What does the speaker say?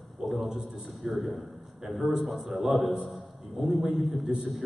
Well, then I'll just disappear again. And her response that I love is, the only way you could disappear